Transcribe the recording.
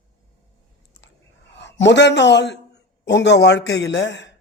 முதல் நாள் உங்கள் வாழ்க்கையில்.